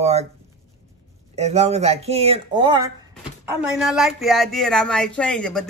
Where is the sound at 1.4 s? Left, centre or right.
Centre.